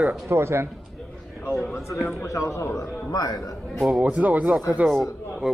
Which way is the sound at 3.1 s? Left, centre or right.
Left.